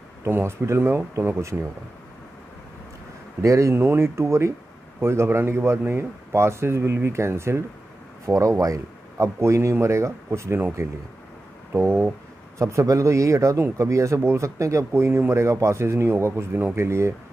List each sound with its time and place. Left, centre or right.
0.2 s speech: right
3.4 s speech: right
8.3 s speech: right
11.7 s a sound: right
12.5 s speech: right